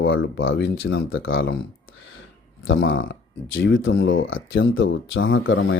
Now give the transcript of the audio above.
వాళ్ళు భావించినంత కాలం తమ జీవితంలో అత్యంత ఉత్సాహకరమైన.